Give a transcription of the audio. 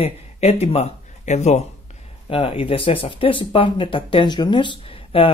Έτοιμα εδώ οι δεσές αυτές, υπάρχουν τα tensioners.